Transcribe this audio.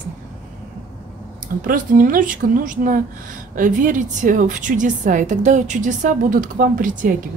Просто немножечко нужно верить в чудеса, и тогда чудеса будут к вам притягиваться.